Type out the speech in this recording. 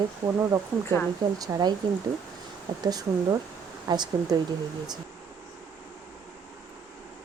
কোনো রকম কেমিক্যাল ছাড়াই কিন্তু একটা সুন্দর আইসক্রিম তৈরি হয়ে গিয়েছে।